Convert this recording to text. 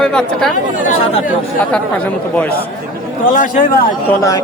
বাচ্চাটা? 7-8 মাস। 7-8 মাসের মতো বয়স। তলা সেই ভাই। তলা।